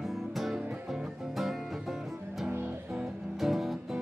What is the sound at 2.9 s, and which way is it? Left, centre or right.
Music, centre.